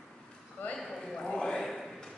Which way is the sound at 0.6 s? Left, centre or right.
Left.